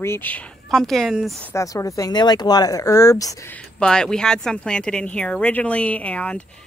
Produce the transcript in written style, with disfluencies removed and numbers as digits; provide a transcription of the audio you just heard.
Reach pumpkins, that sort of thing. They like a lot of the herbs, but we had some planted in here originally, and